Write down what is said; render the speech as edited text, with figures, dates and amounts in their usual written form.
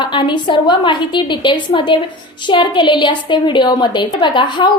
आणि सर्व माहिती डिटेल्समध्ये शेअर केलेली असते व्हिडिओमध्ये. बघा, हा.